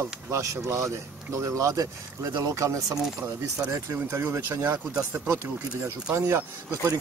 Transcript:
Vaše vlade, nove vlade, glede lokalne samouprave. Vi ste rekli u intervjuu Večernjaku da ste protiv ukidanja županija. Gospodin